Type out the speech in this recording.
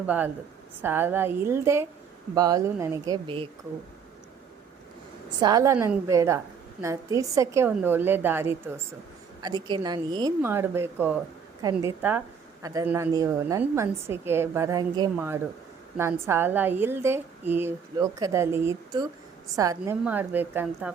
ಬಾರ್ದು, ಸಾಲ ಇಲ್ಲದೆ ಬಾಳು ನನಗೆ ಬೇಕು. ಸಾಲ ನನಗೆ ಬೇಡ, ನಾನು ತೀರ್ಸೋಕ್ಕೆ ಒಂದು ಒಳ್ಳೆಯ ದಾರಿ ತೋರಿಸು. ಅದಕ್ಕೆ ನಾನು ಏನು ಮಾಡಬೇಕೋ ಖಂಡಿತ ಅದನ್ನು ನೀವು ನನ್ನ ಮನಸ್ಸಿಗೆ ಬರೋಂಗೆ ಮಾಡು. ನಾನು ಸಾಲ ಇಲ್ಲದೆ ಈ ಲೋಕದಲ್ಲಿ ಇದ್ದು ಸಾಧನೆ ಮಾಡಬೇಕಂತ.